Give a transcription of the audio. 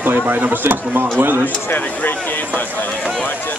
Played by number 6, Lamont Weathers. Had a great game last night. Did you watch it?